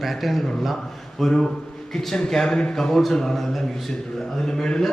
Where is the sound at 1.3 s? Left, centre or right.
Centre.